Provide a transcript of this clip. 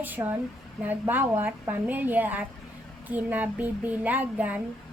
Ng bawat pamilya at kinabibilangan.